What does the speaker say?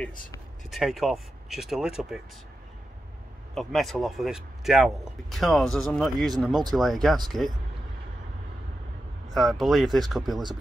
To take off just a little bit of metal off of this dowel, because as I'm not using the multi-layer gasket, I believe this could be a little bit